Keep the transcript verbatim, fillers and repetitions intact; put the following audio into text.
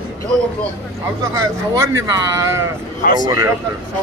عاوز صورني مع صور يا ابني.